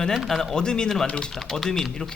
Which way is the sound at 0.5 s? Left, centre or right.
Centre.